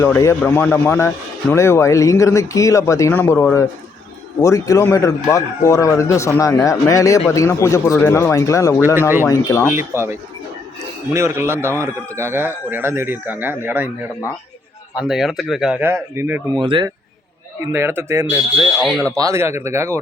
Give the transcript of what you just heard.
உடைய பிரம்மாண்டமான நுழைவாயில். இங்கிருந்து கீழே பார்த்தீங்கன்னா நம்ம ஒரு ஒரு கிலோமீட்டருக்கு வாக் போகிற வரைக்கும் சொன்னாங்க. மேலேயே பார்த்தீங்கன்னா பூஜை பொருள் வேணாலும் வாங்கிக்கலாம், இல்லை உள்ளனாலும் வாங்கிக்கலாம். புள்ளிப்பாவை முனிவர்கள்லாம் தவம் இருக்கிறதுக்காக ஒரு இடம் தேடி இருக்காங்க. அந்த இடம் இந்த இடம் தான். அந்த இடத்துக்காக நின்றுக்கும் போது இந்த இடத்த தேர்ந்தெடுத்து அவங்கள பாதுகாக்கிறதுக்காக ஒரு.